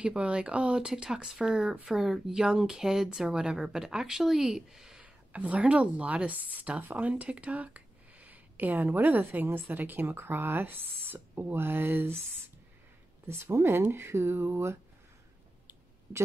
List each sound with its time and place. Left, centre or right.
0.0 s speech: centre
5.0 s speech: centre
13.3 s speech: right